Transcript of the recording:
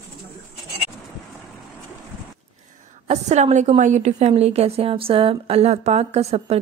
अस्सलाम वालेकुम my YouTube family, कैसे हैं आप सब? अल्लाह पाक का सब पर।